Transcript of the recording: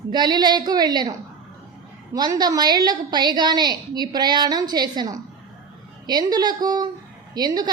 గలిలయకు వెళ్ళెను. 100 మైళ్లకు పైగానే ఈ ప్రయాణం చేసెను. ఎందులకు?